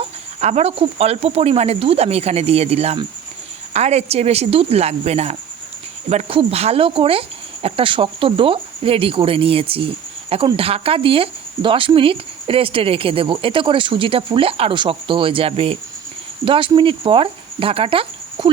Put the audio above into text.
আবারও খুব অল্প পরিমাণে দুধ আমি এখানে দিয়ে দিলাম, আর এর চেয়ে বেশি দুধ লাগবে না। এবার খুব ভালো করে একটা শক্ত do ready করে নিয়েছি। এখন ঢাকা দিয়ে 10 মিনিট রেস্টে রেখে দেবো, এতে করে সুজিটা ফুলে আরও শক্ত হয়ে যাবে। 10 মিনিট পর ঢাকাটা খুলে।